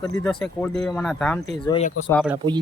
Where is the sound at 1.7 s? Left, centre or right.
Left.